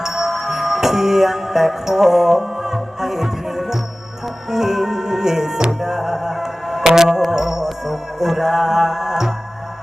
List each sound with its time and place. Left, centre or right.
0.0 s music: centre